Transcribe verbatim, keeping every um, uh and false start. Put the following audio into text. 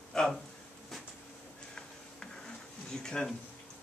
Um, you can.